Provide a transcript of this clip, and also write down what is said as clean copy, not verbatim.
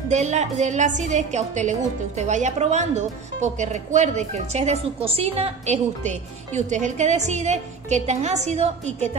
De la acidez que a usted le guste. Usted vaya probando, porque recuerde que el chef de su cocina es usted y usted es el que decide qué tan ácido y qué tan